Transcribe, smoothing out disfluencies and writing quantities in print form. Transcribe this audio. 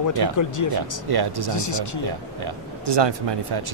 What we call DFX. Yeah, design for, This is key. Yeah. Design for manufacture.